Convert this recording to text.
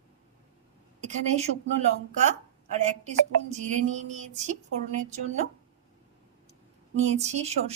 এখানে শুকনো লঙ্কা আর 1 স্পুন জিরে নিয়ে নিয়েছি ফোড়নের জন্য। নিয়েছি।